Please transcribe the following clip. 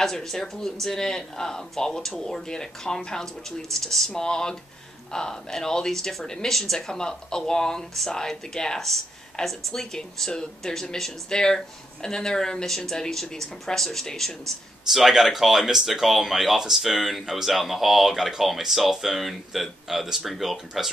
Hazardous air pollutants in it, volatile organic compounds, which leads to smog, and all these different emissions that come up alongside the gas as it's leaking. So there's emissions there, and then there are emissions at each of these compressor stations. So I got a call. I missed a call on my office phone. I was out in the hall. Got a call on my cell phone that the Springville compressor